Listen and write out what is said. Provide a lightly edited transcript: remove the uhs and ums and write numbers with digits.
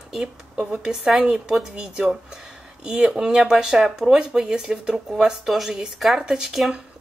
и в описании под видео. И у меня большая просьба, если вдруг у вас тоже есть карточки.